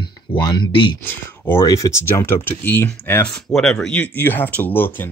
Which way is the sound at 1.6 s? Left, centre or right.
Left.